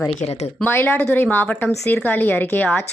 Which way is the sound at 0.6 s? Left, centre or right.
Left.